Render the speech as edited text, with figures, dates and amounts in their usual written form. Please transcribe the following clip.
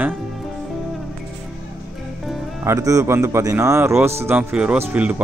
அடுத்தது வந்து பார்த்திங்கன்னா ரோஸ் தான், ரோஸ் ஃபீல்டு.